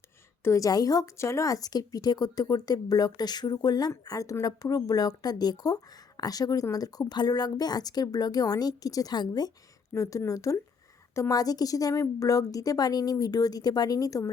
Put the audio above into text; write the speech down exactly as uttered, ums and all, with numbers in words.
তো যাই হোক, চলো আজকের পিঠে করতে করতে ব্লগটা শুরু করলাম, আর তোমরা পুরো ব্লগটা দেখো, আশা করি তোমাদের খুব ভালো লাগবে। আজকের ব্লগে অনেক কিছু থাকবে নতুন নতুন। তো মাঝে কিছুদিন আমি ব্লগ দিতে পারিনি, ভিডিও দিতে পারিনি, তোমরা।